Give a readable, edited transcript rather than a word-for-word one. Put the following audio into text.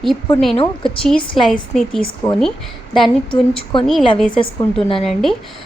ఇప్పుడు నేను ఒక చీజ్ స్లైస్ని తీసుకొని దాన్ని తుంచుకొని ఇలా వేసేసుకుంటున్నానండి.